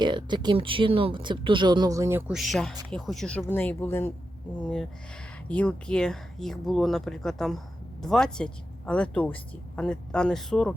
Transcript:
Таким чином, це теж оновлення куща. Я хочу, щоб в неї були гілки, їх було, наприклад, там 20, але товсті, а не 40.